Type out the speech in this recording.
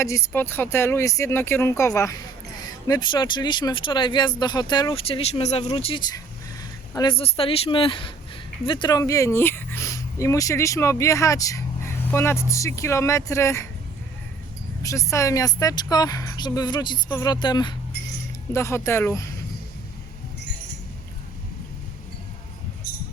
Spod hotelu jest jednokierunkowa. My przeoczyliśmy wczoraj wjazd do hotelu, chcieliśmy zawrócić, ale zostaliśmy wytrąbieni i musieliśmy objechać ponad 3 km przez całe miasteczko, żeby wrócić z powrotem do hotelu.